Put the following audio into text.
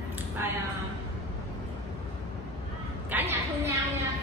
Bài Cả nhà thương nhau nha.